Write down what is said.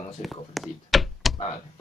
El cofrecito. Vamos.